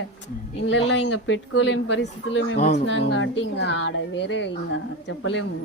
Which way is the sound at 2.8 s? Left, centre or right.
Left.